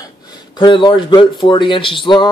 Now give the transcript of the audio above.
Pretty large boat, 40 inches long.